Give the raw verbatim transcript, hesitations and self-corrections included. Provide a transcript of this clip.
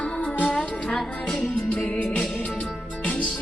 사랑하는데.